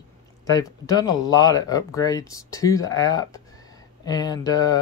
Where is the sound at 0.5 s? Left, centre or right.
Centre.